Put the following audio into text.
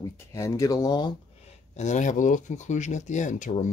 We can get along. And then I have a little conclusion at the end to